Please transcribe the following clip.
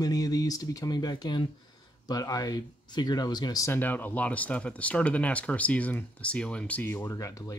Many of these to be coming back in, but I figured I was going to send out a lot of stuff at the start of the NASCAR season. The COMC order got delayed.